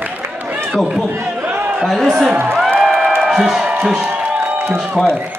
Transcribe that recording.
Go, boom. Right, listen. Shush, shush, shush, quiet.